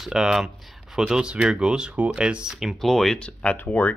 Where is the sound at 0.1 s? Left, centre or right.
Centre.